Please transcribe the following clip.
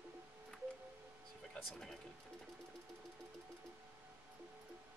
See if I got something I can...